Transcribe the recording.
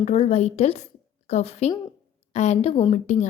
Control vitals, coughing and vomiting.